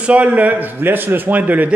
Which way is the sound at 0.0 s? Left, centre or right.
Centre.